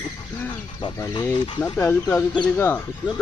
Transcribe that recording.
बाबा ले, इतना प्याजू प्याजू करेगा, इतना।